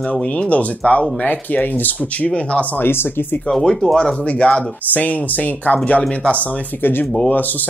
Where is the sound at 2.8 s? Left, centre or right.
Left.